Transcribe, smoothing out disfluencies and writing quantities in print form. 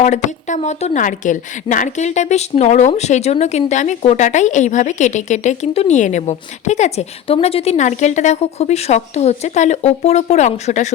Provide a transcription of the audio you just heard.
অর্ধেকটা মতো নারকেল। নারকেলটা বেশ নরম, সেই জন্য কিন্তু আমি গোটাটাই এইভাবে কেটে কেটে কিন্তু নিয়ে নেব, ঠিক আছে। তোমরা যদি নারকেলটা দেখো খুবই শক্ত হচ্ছে, তাহলে ওপর ওপর অংশটা।